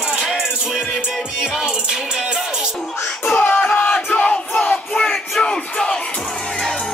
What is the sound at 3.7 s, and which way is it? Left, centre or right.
Battle cry, left.